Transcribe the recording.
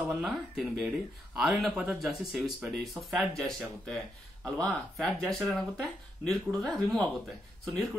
ತಿನ್ಬೇಡಿ, ಹಾಲಿನ ಪದಾರ್ಥ ಜಾಸ್ತಿ ಸೇವಿಸಬೇಡಿ. ಸೊ ಫ್ಯಾಟ್ ಜಾಸ್ತಿ ಆಗುತ್ತೆ ಅಲ್ವಾ? ಫ್ಯಾಟ್ ಜಾಸ್ತಿ ಏನಾಗುತ್ತೆ, ನೀರು ಕುಡಿದ್ರೆ ರಿಮೂವ್ ಆಗುತ್ತೆ. ಸೊ ನೀರು.